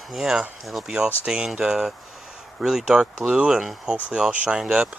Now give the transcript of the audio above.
Yeah, it'll be all stained really dark blue and hopefully all shined up.